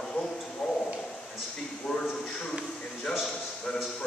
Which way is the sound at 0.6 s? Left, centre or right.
Centre.